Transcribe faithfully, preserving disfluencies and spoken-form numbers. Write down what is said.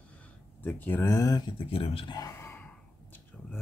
Kita kira, kita kira macam ni.